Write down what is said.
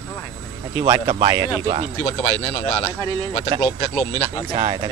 ที่วัดกับใบอะดีกว่า ที่วัดกระใบแน่นอนกว่าละ ไม่ค่อยได้เล่น วัดจากลมจากลมนี่นะ ใช่แต่